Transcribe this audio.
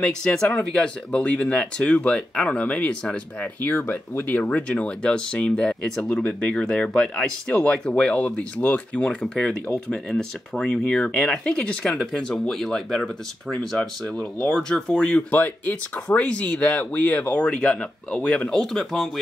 Makes sense. I don't know if you guys believe in that too, but I don't know. Maybe it's not as bad here, but with the original, it does seem that it's a little bit bigger there, but I still like the way all of these look. You want to compare the Ultimate and the Supreme here, and I think it just kind of depends on what you like better, but the Supreme is obviously a little larger for you, but it's crazy that we have already gotten we have an Ultimate Punk, we